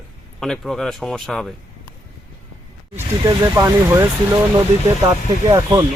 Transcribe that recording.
অনেক প্রকারের সমস্যা হবে। বৃষ্টিতে যে পানি হয়েছিল নদীতে, তার থেকে এখন